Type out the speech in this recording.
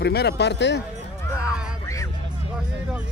Primera parte.